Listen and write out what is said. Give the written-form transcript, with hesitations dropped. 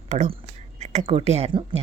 പപ്പടവും ഒക്കെ കൂട്ടിയായിരുന്നു.